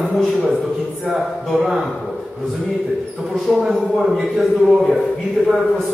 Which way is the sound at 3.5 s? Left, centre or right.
Centre.